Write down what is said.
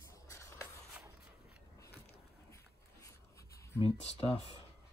Mint stuff.